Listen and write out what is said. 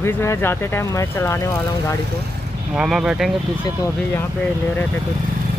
अभी जो है जाते टाइम मैं चलाने वाला हूँ गाड़ी को, मामा बैठेंगे पीछे। तो अभी यहाँ पे ले रहे थे कुछ।